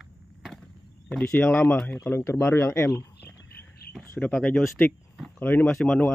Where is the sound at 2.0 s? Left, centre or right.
Left.